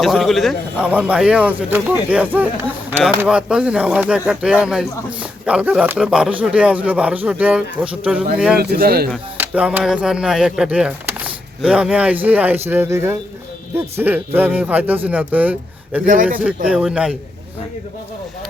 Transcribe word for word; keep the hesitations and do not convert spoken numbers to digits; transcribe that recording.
চুরি করলি যে? আমার মাইয়া হসপিটাল ভর্তি আছে, তো আমি পারতাছি না, আমার কাছে একটা টেয়া নাই। কালকে রাত্রে বারোশো টাকা আসলো, বারোশো টাকা ওষুধ টষুধ নিয়ে আসছি, তো আমার কাছে আর নাই একটা টেয়া। তো আমি আইছি, আইসি এদিকে দেখছি, তো আমি পাইতেছি না, তো এদিকে দেখছি কেউ নাই।